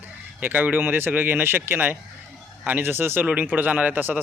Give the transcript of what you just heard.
एका व्हिडिओमध्ये सगळं घेणं शक्य नाही आणि जसं जसं लोडिंग पुढे जाणार आहे तसं.